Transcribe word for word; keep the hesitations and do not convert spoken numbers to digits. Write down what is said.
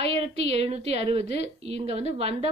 ஆயிரத்தி எழுநூற்றி அறுபது. இங்கே வந்து வந்த.